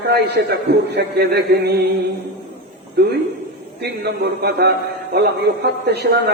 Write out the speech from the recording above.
সেটা খুর ঠেকিয়ে দেখেনি। 2 3 নম্বর কথা, বললাম ইউফাত্তিশ।